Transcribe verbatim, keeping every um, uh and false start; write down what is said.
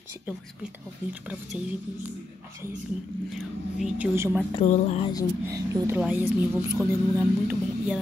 Eu vou explicar o vídeo pra vocês e vai ser assim. O vídeo hoje é uma trollagem. Eu vou trollar a Yasmin, eu vou me esconder num lugar muito bom. E ela